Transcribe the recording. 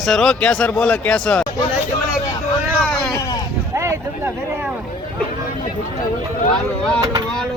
કેસર હો, કેસર બોલે કેસર.